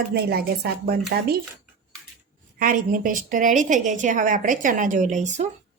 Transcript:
જ નહીં લાગે શાક બનતા બી. આ રીતની પેસ્ટ રેડી થઈ ગઈ છે. હવે આપણે ચના જોઈ લઈશું.